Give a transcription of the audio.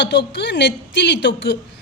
தொக்கு, நெத்திலி தொக்கு.